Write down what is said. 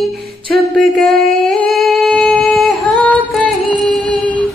छुप गए हो कहीं।